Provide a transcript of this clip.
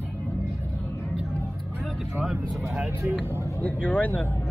I mean, I could drive this if I had to. You're right in the.